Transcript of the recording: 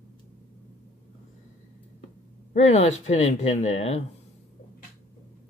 Very nice pin in pin there.